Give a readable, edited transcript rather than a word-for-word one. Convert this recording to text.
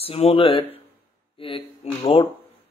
Simulate a load.